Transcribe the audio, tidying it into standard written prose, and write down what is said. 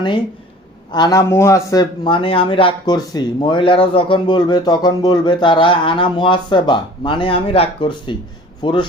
মানে আনা মুহাসেব মানে আমি রাগ করছি। মহিলারা যখন বলবে তখন বলবে তারা আনা মুহাসেবা মানে আমি রাগ করছি। পুরুষ।